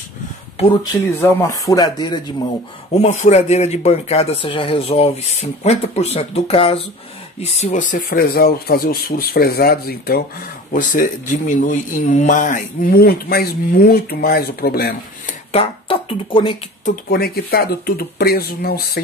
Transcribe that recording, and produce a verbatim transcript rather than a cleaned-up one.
Por utilizar uma furadeira de mão. Uma furadeira de bancada você já resolve cinquenta por cento do caso. E se você fresar, fazer os furos fresados, então você diminui em mais, muito, mas muito mais o problema. Tá? Tá tudo conectado, tudo conectado, tudo preso, não sei.